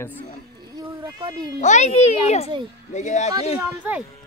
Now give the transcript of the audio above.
You record him. Oi. Record him.